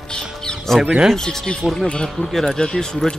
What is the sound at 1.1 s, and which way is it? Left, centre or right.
Speech, centre.